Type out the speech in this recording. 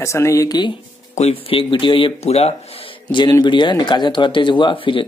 ऐसा नहीं है कि कोई फेक वीडियो, ये पूरा जेन्युइन वीडियो है। निकालने थोड़ा तेज हुआ, फिर।